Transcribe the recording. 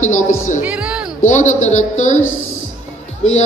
Officer. Board of Directors, we